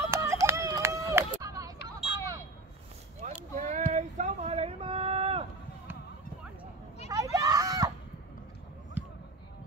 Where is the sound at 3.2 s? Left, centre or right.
Right.